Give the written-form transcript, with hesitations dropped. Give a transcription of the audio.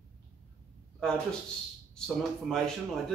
Just some information. I did.